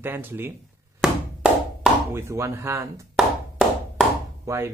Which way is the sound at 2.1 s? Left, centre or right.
Right.